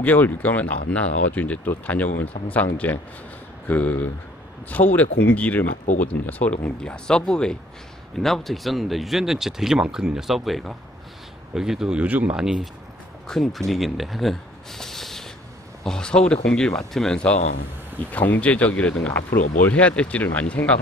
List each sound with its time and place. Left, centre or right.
0.0 s speech: left; by 12.0 s centre
12.0 s speech: centre
12.4 s speech: centre
13.3 s speech: centre